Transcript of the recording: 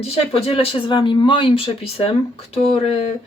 Dzisiaj podzielę się z Wami moim przepisem, który